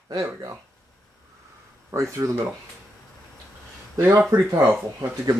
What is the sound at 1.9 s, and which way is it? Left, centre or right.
Speech, right.